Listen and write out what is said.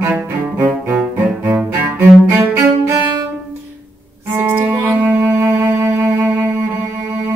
61.